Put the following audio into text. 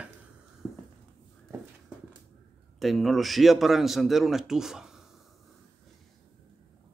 Tecnoloxía para encender una estufa.